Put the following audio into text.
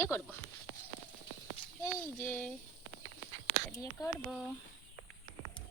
করব। এই যে এটা দিয়ে করব।